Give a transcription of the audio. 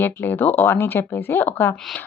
తెలియట్లేదు అని చెప్పేసి ఒక.